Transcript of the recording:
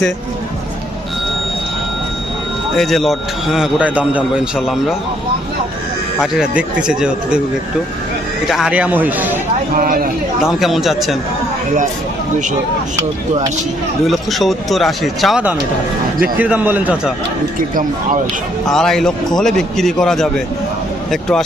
এই যে লট, হ্যাঁ, গোটায় দাম জানবো ইনশাল্লাহ আমরা। পাটিরা দেখতেছে যেহেতু, দেখুক একটু। এটা আরিয়া মহিষ, দাম কেমন চাচ্ছেন? 270-80। 2,70,000-80 চাওয়া দাম এটা। বিক্রির দাম বলেন চাচা। বিক্রির দাম 250। 2.5 লক্ষ হলে বিক্রি করা যাবে। একটু।